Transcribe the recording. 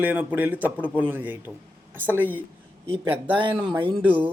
లేనప్పుడు వెళ్ళి తప్పుడు పనులను చేయటం. అసలు ఈ పెద్ద ఆయన మైండ్.